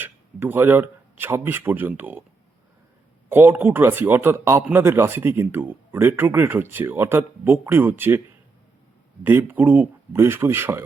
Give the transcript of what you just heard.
2026 পর্যন্ত কর্কট রাশি অর্থাৎ আপনাদের রাশিতে কিন্তু রেট্রোগ্রেড হচ্ছে, অর্থাৎ বক্রি হচ্ছে দেবগুরু বৃহস্পতি স্বয়ং।